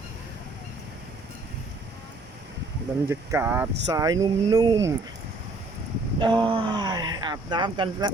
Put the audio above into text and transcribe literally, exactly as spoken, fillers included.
บรรยากาศทรายนุ่มๆอ้ายอาบน้ำกันแล้ว